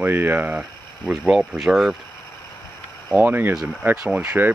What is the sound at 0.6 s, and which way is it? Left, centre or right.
Speech, centre.